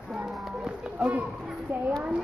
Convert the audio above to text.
Okay, stay on.